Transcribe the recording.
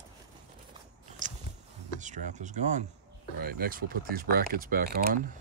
The strap is gone. All right, next we'll put these brackets back on.